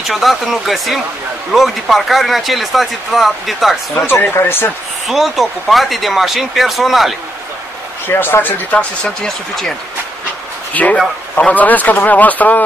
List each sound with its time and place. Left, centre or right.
0.1 s speech: centre
4.0 s speech: left
5.0 s speech: centre
8.1 s a man's voice: left
9.0 s speech: centre
10.7 s a man's voice: left